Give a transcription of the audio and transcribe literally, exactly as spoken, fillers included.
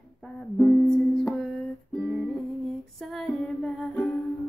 Five months is worth getting excited about.